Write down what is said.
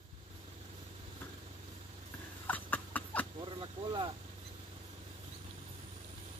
Corre la cola.